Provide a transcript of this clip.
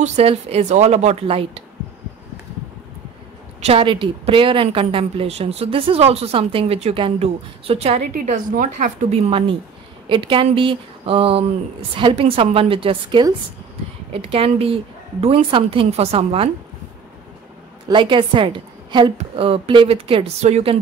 Self is all about light. Charity, prayer and contemplation. So this is also something which you can do. So charity does not have to be money. It can be helping someone with your skills. It can be doing something for someone. Like I said, help play with kids. So you can